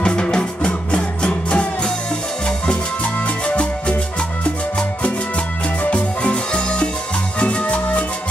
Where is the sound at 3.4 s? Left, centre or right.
Left.